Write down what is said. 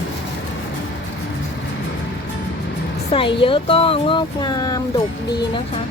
ใส่เยอะก็งอกงามดกดีนะคะ